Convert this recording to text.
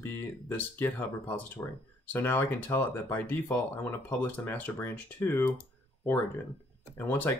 Be this GitHub repository. So now I can tell it that by default, I want to publish the master branch to origin. And once I